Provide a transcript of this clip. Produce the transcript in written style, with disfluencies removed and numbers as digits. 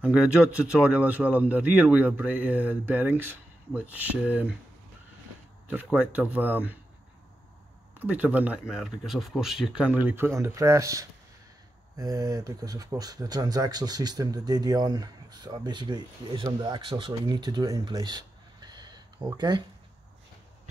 I'm going to do a tutorial as well on the rear wheel bearings, which they're quite of a bit of a nightmare, because of course you can't really put on the press, because of course the transaxle system, the De Dion, so basically is on the axle, so you need to do it in place. Okay.